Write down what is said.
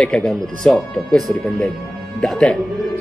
Cagandoti sotto, questo dipende da te.